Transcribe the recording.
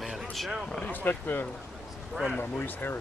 Manage. What do you expect from Maurice Harris?